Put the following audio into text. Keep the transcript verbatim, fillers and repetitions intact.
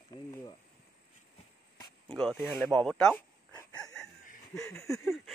Ngựa. Ngựa thì lại bỏ vào trong.